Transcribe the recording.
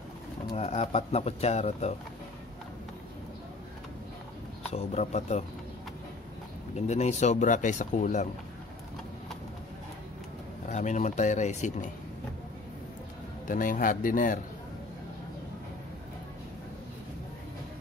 Mga 4 na kutsara to. Sobra pa to. Ganda na yung sobra kaysa kulang. Marami naman tayo resin eh. Ito na yung hardener.